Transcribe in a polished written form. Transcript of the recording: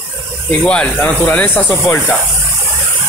Igual, la naturaleza soporta.